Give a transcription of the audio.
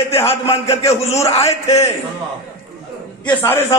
थे, हाथ बांध करके हुजूर आए थे। ये सारे।